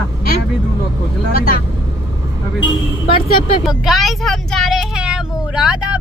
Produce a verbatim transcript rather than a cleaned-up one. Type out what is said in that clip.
मैं भी दूंगा आपको, जला नहीं अभी। व्हाट्सएप पे। तो गाइस हम जा रहे हैं मुरादाबाद।